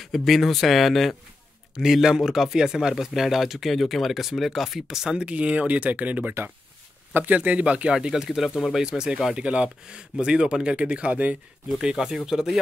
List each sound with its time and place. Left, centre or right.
0.0 s speech: centre
1.8 s speech: centre
5.1 s speech: right
7.3 s speech: right
7.9 s speech: centre
9.4 s speech: right
11.8 s speech: centre